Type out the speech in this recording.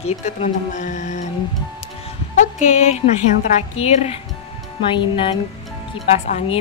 Gitu teman-teman. Oke, nah yang terakhir mainan kipas angin.